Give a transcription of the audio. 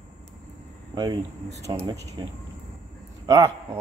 Maybe this time next year. Ah!